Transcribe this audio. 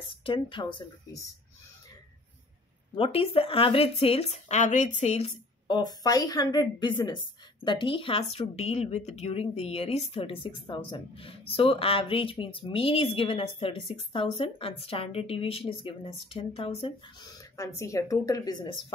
10,000 rupees. What is the average sales? Average sales of 500 business that he has to deal with during the year is 36,000. So average means mean is given as 36,000 and standard deviation is given as 10,000. And see here, total business.